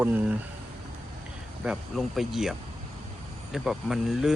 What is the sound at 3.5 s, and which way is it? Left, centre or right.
Speech, centre.